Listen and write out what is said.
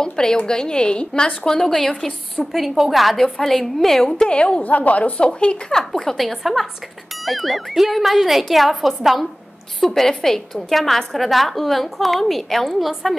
Comprei, eu ganhei. Mas quando eu ganhei, eu fiquei super empolgada. Eu falei, meu Deus, agora eu sou rica, porque eu tenho essa máscara. Ai, que louco. E eu imaginei que ela fosse dar um super efeito, que é a máscara da Lancôme. É um lançamento.